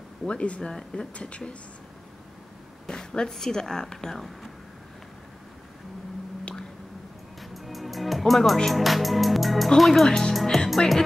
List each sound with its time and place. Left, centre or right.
0.3 s speech: left
2.9 s speech: centre
7.5 s music: centre
8.2 s speech: centre
10.0 s speech: centre
10.4 s music: centre